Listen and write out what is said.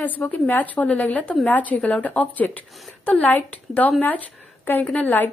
ଆସିବ କି ମ୍ୟାଚ୍ ଭଲ ଲାଗିଲା, ତ ମ୍ୟାଚ୍ ହେଇଗଲା ଗୋଟେ ଅବଜେକ୍ଟ। ତ ଲାଇକ୍ଡ ଦ ମ୍ୟାଚ୍, କାହିଁକି ନା ଲାଇକ୍।